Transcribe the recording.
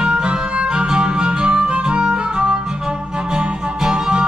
(no speech)